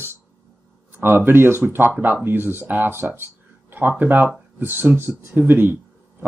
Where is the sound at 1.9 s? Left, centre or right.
Right.